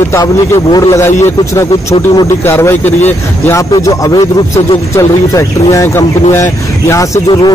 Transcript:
चेतावनी के बोर्ड लगाइए, कुछ ना कुछ छोटी मोटी कार्रवाई करिए। यहाँ पे जो अवैध रूप से जो चल रही फैक्ट्रियां हैं, कंपनियां हैं, यहाँ से जो।